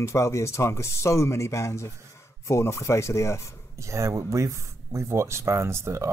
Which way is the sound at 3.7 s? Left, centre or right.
Right.